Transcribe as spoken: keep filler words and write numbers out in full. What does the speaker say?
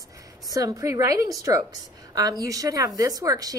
Some pre-writing strokes. Um, you should have this worksheet.